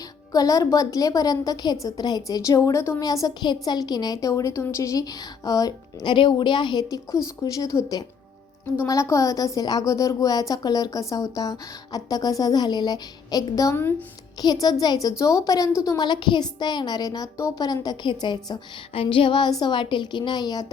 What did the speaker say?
Colour बदलेपर्यंत खेचत राहायचे. जेवढं तुम्ही असं खेचाल की नाही तेवढी तुमची जी रेवडी आहे ती खुसखुशीत होते. तुम्हाला कळत असेल अगोदर गुळाचा कलर कसा होता, आत्ता कसा झालेला आहे. एकदम खेचत जायचं, जोपर्यंत तुम्हाला खेचता येणार आहे ना तोपर्यंत खेचायचं. आणि जेव्हा असं वाटेल की नाही आता.